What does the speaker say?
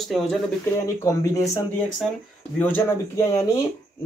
संयोजन अभिक्रिया यानी कॉम्बिनेशन रिएक्शन, वियोजन अभिक्रिया यानी